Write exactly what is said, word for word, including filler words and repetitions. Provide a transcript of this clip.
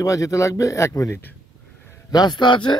যেতে লাগবে এক মিনিট। রাস্তা আছে।